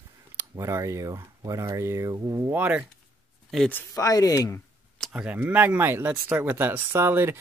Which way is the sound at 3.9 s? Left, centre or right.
Left.